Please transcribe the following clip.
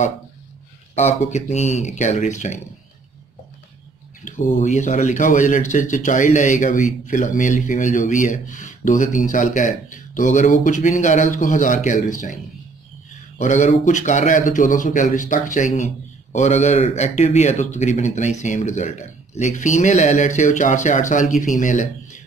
आपको कितनी कैलोरीज चाहिए। तो ये सारा लिखा हुआ है। Let's say child है एक अभी, मेल फीमेल जो भी है, 2 से 3 साल का है, तो अगर वो कुछ भी नहीं कर रहा है तो उसको 1000 कैलोरीज चाहिए, और अगर वो कुछ कर रहा है तो 1400 कैलोरीज तक चाहिए, और अगर एक्टिव भी है तो तकरीबन इतना ही सेम रिजल्ट है। लेकिन फीमेल है, लेट से वो 4 से 8 साल की फीमेल है।